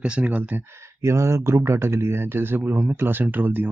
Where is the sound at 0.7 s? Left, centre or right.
Right.